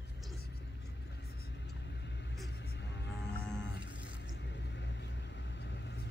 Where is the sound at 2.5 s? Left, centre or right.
Left.